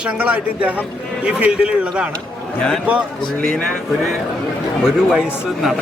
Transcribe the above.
വർഷങ്ങളായിട്ട് ഇദ്ദേഹം ഈ ഫീൽഡിൽ ഉള്ളതാണ്. ഞാൻ പുള്ളീനെ ഒരു വയസ്സ്.